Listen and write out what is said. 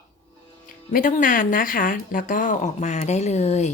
ไม่ต้องนานนะคะ แล้วก็ออกมาได้เลย